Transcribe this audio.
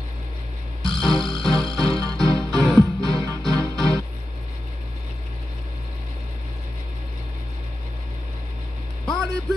Party.